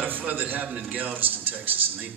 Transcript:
A flood that happened in Galveston, Texas, and they